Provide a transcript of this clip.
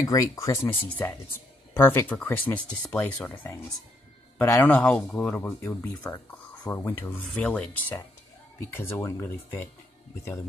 Great Christmassy set. It's perfect for Christmas display sort of things. But I don't know how good it would be for a Winter Village set, because it wouldn't really fit with the other.